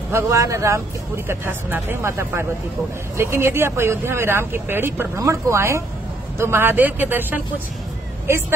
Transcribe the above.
भगवान राम की पूरी कथा सुनाते हैं माता पार्वती को। लेकिन यदि आप अयोध्या में राम की पैड़ी पर भ्रमण को आए तो महादेव के दर्शन कुछ इस।